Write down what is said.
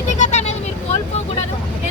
నైతికత అనేది మీరు కోల్పోకూడదు.